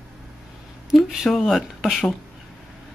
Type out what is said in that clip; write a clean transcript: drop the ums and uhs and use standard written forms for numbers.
Ну, все, ладно, пошел.